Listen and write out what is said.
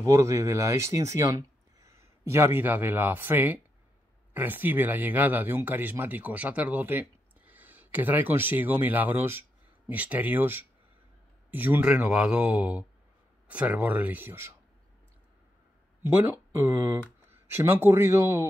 Borde de la extinción y ávida de la fe, recibe la llegada de un carismático sacerdote que trae consigo milagros, misterios y un renovado fervor religioso. Bueno, se me ha ocurrido